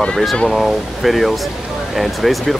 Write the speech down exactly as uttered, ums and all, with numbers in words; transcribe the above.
Lot of Razor videos, and today's a beautiful.